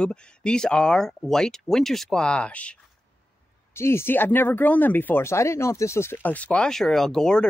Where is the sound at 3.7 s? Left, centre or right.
Centre.